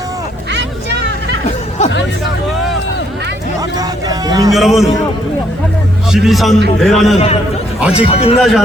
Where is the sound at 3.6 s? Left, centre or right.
Centre.